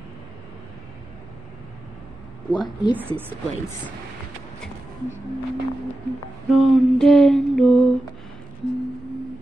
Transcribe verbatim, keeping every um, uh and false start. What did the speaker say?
What is this place? Nintendo.